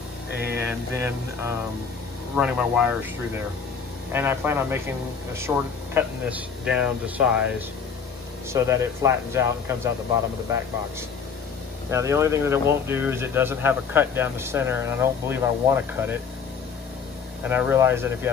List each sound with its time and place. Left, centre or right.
0.6 s speech: centre
4.1 s speech: centre
11.9 s speech: centre
17.4 s speech: centre